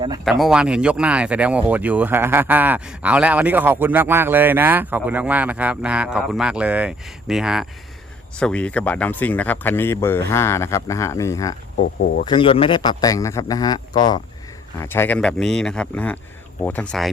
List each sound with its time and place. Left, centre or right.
0.3 s speech: centre
11.9 s speech: left
12.2 s speech: centre